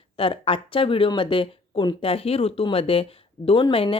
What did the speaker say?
तर आजच्या व्हिडिओमध्ये कोणत्याही ऋतूमध्ये 2 महिने.